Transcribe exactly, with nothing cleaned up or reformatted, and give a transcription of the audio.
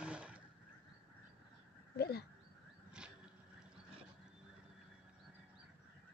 Ambillah.